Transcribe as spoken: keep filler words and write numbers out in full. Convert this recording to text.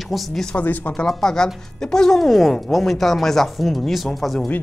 Conseguisse fazer isso com a tela apagada. Depois vamos, vamos entrar mais a fundo nisso, vamos fazer um vídeo.